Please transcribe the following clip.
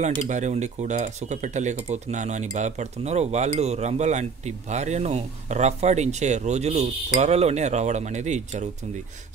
లాంటి భార్య ఉండి కూడా సుఖపెట్టలేకపోతున్నాను అని బాధపడుతున్నారో వాళ్ళు రంభ లాంటి భార్యను రఫాడించే రోజులు త్వరలోనే రావడం అనేది జరుగుతుంది.